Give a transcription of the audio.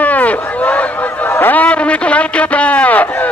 కార్మికుల ఐక్యత.